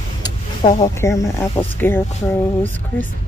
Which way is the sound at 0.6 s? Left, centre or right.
Centre.